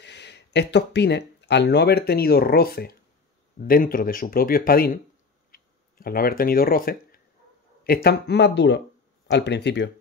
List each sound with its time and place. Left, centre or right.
0.0 s speech: left